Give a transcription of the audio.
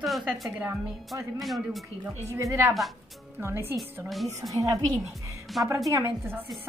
7 grammi, quasi meno di un chilo. Le cime di rapa non esistono, esistono i rapini, ma praticamente sono la stessa.